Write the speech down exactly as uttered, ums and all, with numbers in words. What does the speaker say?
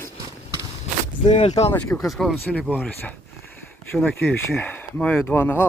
Здаю альтаночки в казковому селі Бобриця, що на Київщині. Маю два ангали.